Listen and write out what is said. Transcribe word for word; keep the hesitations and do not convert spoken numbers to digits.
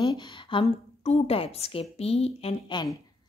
हम two types के P and N.